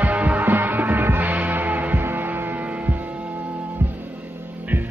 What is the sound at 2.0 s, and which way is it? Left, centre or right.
Hum, right.